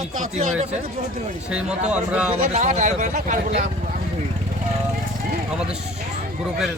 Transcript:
ক্ষতি হয়েছে, সেই মতো আমরা আমাদের সংস্থার পক্ষ থেকে আমাদের গ্রুপের।